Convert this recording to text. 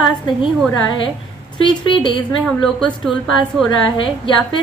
पास नहीं हो रहा है, 3-3 डेज में हम लोग को स्टूल पास हो रहा है, या फिर।